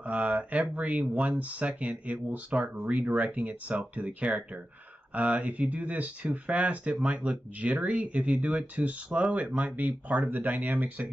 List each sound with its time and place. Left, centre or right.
0.0 s speech: right